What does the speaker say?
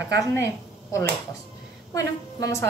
Carne por lejos. Bueno, vamos a